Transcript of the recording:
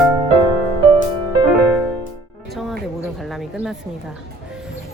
청와대 모든 관람이 끝났습니다.